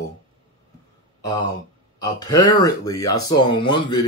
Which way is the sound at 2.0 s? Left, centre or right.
Centre.